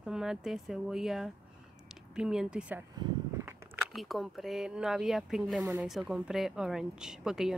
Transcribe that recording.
Tomate, cebolla, pimiento y sal. Y compré, no había pink lemonade, so compré orange, porque yo